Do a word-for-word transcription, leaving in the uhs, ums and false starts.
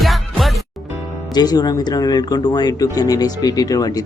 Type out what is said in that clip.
Jai Shivray मित्रांनो, welcome to my YouTube channel S P editor वाटी.